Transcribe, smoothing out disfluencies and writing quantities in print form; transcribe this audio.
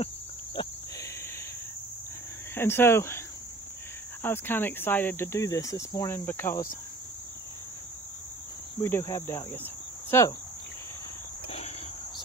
And so I was kind of excited to do this morning because we do have dahlias. So